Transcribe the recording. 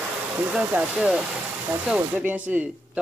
比如说假设我这边是。